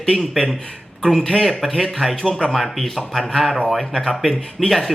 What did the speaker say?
เป็นกรุงเทพประเทศไทยช่วงประมาณปี 2500 นะครับเป็นนิยายสืบ